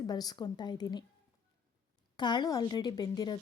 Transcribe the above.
ಬರೆಸ್ಕೊತಾ ಇದ್ದೀನಿ. ಕಾಳು ಆಲ್ರೆಡಿ ಬೆಂದಿರೋದು.